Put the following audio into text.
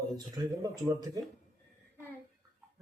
ছোট হয়ে গেল না চুলার থেকে? হ্যাঁ।